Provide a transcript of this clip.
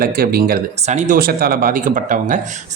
விளக்கு அப்படிங்கிறது சனி தோஷத்தால் பாதிக்கப்பட்டவங்க.